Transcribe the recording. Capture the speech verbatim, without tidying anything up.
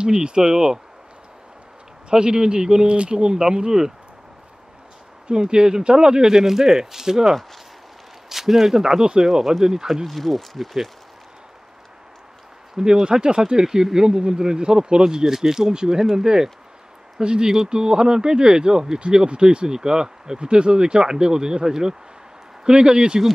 부분이 있어요. 사실은 이제 이거는 조금 나무를 좀 이렇게 좀 잘라줘야 되는데 제가 그냥 일단 놔뒀어요. 완전히 다주지로 이렇게. 근데 뭐 살짝 살짝 이렇게 이런 부분들은 이제 서로 벌어지게 이렇게 조금씩은 했는데, 사실 이제 이것도 하나는 빼줘야죠. 이게 두 개가 붙어 있으니까. 붙어 있어서 이렇게 하면 안 되거든요, 사실은. 그러니까 이게 지금.